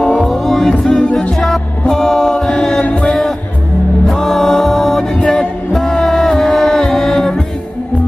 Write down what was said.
Going to the chapel and we're gonna get married.